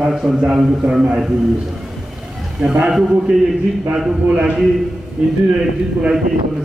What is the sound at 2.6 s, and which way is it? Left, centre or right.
A man's voice, centre.